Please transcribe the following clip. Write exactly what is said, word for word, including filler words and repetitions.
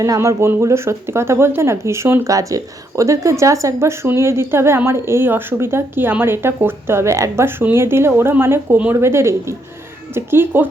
না, আমার বোনগুলো সত্যি কথা বলতে না ভীষণ কাজের। ওদেরকে জাস্ট একবার শুনিয়ে দিতে হবে আমার এই অসুবিধা কি, আমার এটা করতে হবে, একবার শুনিয়ে দিলে ওরা মানে কোমর বেঁধে রেডি যে কী।